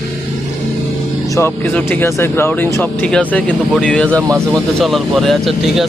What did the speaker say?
সব কিছু ঠিক আছে, গ্রাউন্ডিং সব ঠিক আছে, কিন্তু বডি হয়ে যায় মাঝে মধ্যে চলার পরে। আচ্ছা ঠিক আছে।